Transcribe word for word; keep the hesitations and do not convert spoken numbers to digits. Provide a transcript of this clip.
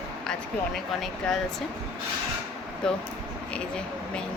আজকে অনেক অনেক কাজ আছে। তো এই যে মেহেন্দি।